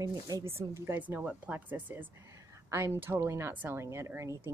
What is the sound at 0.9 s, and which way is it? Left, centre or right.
A woman's voice, right.